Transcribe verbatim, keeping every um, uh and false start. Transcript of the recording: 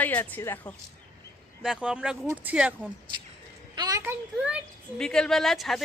আছি। দেখো দেখো আমরা ঘুরছি এখন বিকেলবেলা ছাদে।